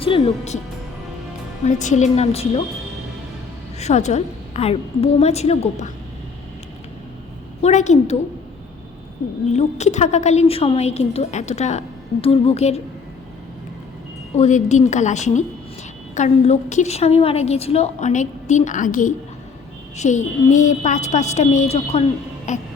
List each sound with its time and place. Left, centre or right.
0.0 s a woman's voice: left
1.6 s a woman's voice: left
3.8 s a woman's voice: left
7.6 s a woman's voice: left
9.5 s a woman's voice: left
14.3 s a woman's voice: left